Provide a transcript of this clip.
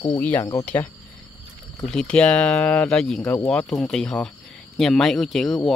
Kuj ib yam nkaus thiab. Kwv Hli thiab Dab Yim nkawd ua ob tug nqis ho nyiaj Maib wb ces wb ua.